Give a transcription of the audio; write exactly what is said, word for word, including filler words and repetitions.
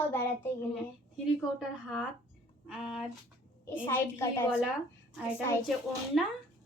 বেড়াতে গেলে। Three quarter হাত আর এই সাইড কাটা আছে। গলা, আর এটা হচ্ছে ওড়না।